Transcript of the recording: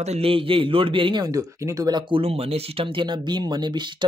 मात्रै यही लोड बियरिङै हुन्थ्यो, किनकि त्यो बेला कोलुम भन्ने सिस्टम थिएन, बिम भन्ने सिस्टम।